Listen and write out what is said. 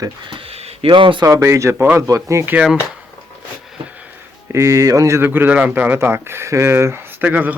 I on sobie idzie pod błotnikiem. I on idzie do góry do lampy, ale tak, z tego wychodzi.